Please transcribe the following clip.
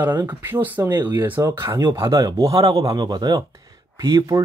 그 필요성에 의해서 강요받아요. 뭐 하라고 강요받아요? Be